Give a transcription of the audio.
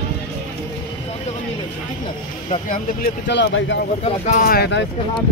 सब जगह मिलै छै, ठीक ने? बाकी हम देखलिए तो चला भाई गाँव घर का है इसके नाम।